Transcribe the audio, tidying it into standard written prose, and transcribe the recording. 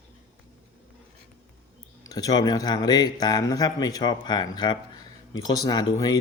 ถ้าชอบแนวทางเลขตามนะครับ ไม่ชอบผ่านครับ มีโฆษณาดูให้